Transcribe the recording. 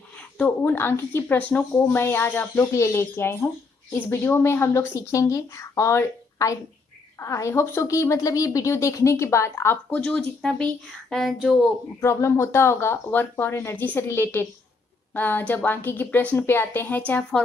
तो उन आंकिकी प्रश्नों को मैं आज आप लोग के लिए लेके आई हूँ। इस वीडियो में हम लोग सीखेंगे और I hope so कि मतलब ये वीडियो देखने के बाद आपको जो जितना भी जो प्रॉब्लम होता होगा work power energy से रिलेटेड, जब आंकिकी प्रश्न पे आते हैं, चाहे।